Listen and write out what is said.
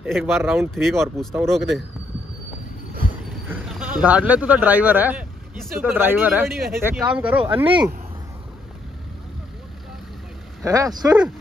एक बार राउंड 3 का और पूछता हूँ, रोक दे लाडले, तू तो ड्राइवर है, तू तो ड्राइवर है। एक काम करो अन्नी है, सुन।